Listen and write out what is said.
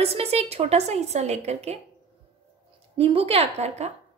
इसमें से एक छोटा सा हिस्सा लेकर के नींबू के आकार का।